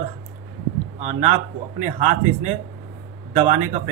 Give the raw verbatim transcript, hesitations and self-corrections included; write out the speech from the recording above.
नाक को अपने हाथ से इसने दबाने का।